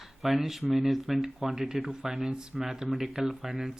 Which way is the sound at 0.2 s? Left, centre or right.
Centre.